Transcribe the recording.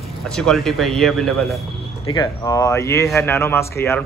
अच्छी क्वालिटी पे ये अवेलेबल है, ठीक है। और ये है नैनो मास्क है यार।